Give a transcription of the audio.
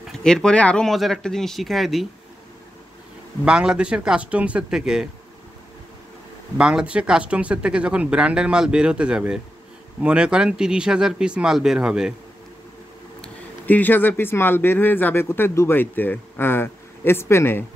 এরপরে আরও মজার একটা জিনিস শিখাই দিই। বাংলাদেশের কাস্টমসের থেকে যখন ব্র্যান্ডের মাল বের হতে যাবে, মনে করেন 30,000 পিস মাল বের হবে, 30,000 পিস মাল বের হয়ে যাবে কোথায়? দুবাইতে, স্পেনে।